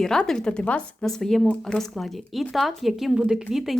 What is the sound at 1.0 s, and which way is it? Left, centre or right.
A woman's voice, centre.